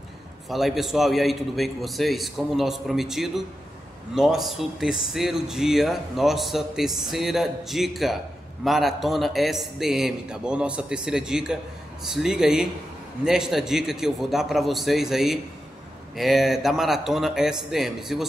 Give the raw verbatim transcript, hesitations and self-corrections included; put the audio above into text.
Fala aí pessoal, e aí, tudo bem com vocês? Como nosso prometido, nosso terceiro dia, nossa terceira dica, Maratona S D M, tá bom? Nossa terceira dica, se liga aí nesta dica que eu vou dar pra vocês aí, é, da Maratona S D M. Se você